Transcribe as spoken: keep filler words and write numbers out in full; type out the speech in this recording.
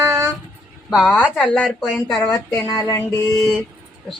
బాగా చల్లారిపోయిన తర్వాత తినాలండి.